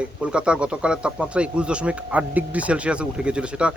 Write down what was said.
কলকাতার গতকালের তাপমাত্রা 21.8 ডিগ্রি সেলসিয়াসে উঠে গেছিলো, সেটা।